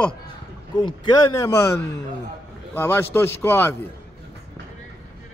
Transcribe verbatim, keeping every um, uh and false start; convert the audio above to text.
Com Kahneman. Lá vai Stoichkov.